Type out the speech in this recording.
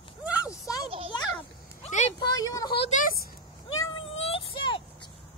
Dave Paul, you want to hold this? No, it.